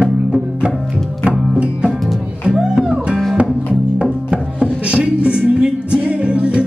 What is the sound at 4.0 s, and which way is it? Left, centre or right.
Music, right.